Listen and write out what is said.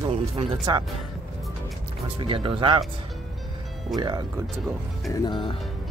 Ones from the top. Once we get those out, we are good to go. And